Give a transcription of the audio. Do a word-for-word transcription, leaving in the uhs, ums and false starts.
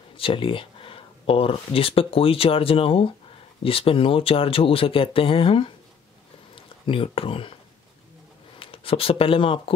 चलिए, और जिस पे कोई चार्ज ना हो, जिस पे नो चार्ज हो, उसे कहते हैं हम न्यूट्रॉन। सबसे पहले मैं आपको